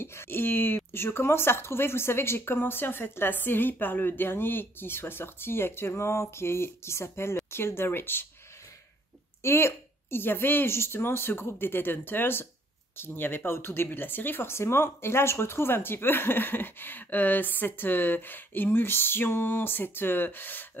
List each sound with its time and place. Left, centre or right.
0.0 s speech: left
9.4 s speech: left